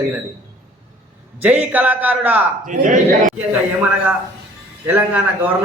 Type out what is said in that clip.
జరిగినది. జై కళాకారుడా. ముఖ్యంగా ఏమనగా తెలంగాణ గవర్నమెంట్.